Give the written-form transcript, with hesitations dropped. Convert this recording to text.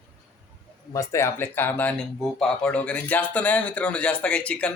मस्त आहे आपले कांदा, निंबू, पापड वगैरे. जास्त नाही मित्रांनो, जास्त काही चिकन.